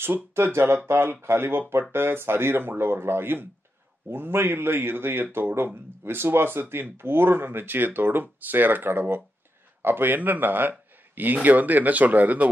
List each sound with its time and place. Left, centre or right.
0.0 s speech: right